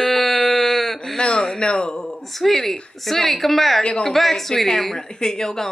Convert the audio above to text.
No, no. Sweetie, sweetie, come back. Come back, sweetie. You're gonna.